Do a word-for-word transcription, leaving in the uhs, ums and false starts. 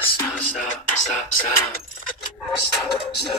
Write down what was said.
Stop, stop, stop, stop. Stop, stop.